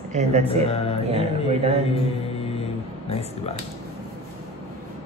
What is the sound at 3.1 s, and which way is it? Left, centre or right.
Speech, centre.